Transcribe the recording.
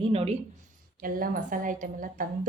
ನೋಡಿ, ಎಲ್ಲ ಮಸಾಲೆ ಐಟಮ್ ಎಲ್ಲ ತಂದು.